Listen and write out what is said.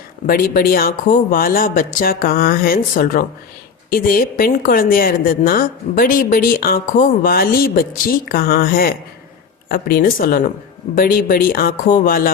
படி படி ஆங்கோ வாலா பச்சா கஹா ஹேன்னு சொல்கிறோம். இதே பெண் குழந்தையா இருந்ததுன்னா படி படி ஆங்கோ வாலி பச்சி கஹா ஹே அப்படின்னு சொல்லணும். படி படி ஆங்கோ வாலா.